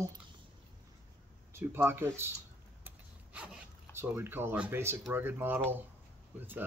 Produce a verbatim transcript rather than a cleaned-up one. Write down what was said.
Two pockets. That's what we'd call our basic rugged model with uh,